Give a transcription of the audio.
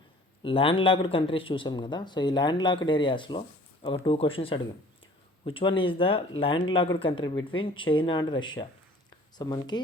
Land locked countries చూసాం కదా. So ఈ ల్యాండ్ లాక్డ్ ఏరియాస్లో ఒక 2 క్వశ్చన్స్ అడిగాం. Which one is the land locked country between China and Russia? So మనకి